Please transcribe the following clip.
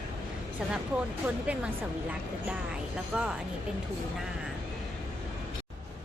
สำหรับคนที่เป็นมังสวิรัติก็ได้ แล้วก็อันนี้เป็นทูน่า